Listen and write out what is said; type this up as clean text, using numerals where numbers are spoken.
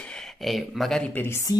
E magari per i